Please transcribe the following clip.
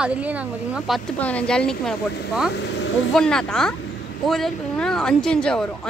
அதுலேயே நாங்கள் பார்த்தீங்கன்னா 10-15 இளநிக்கு மேலே போட்டிருக்கோம். ஒவ்வொன்றா தான். ஒவ்வொரு தாட்டி பார்த்தீங்கன்னா அஞ்சு அஞ்சா வரும்.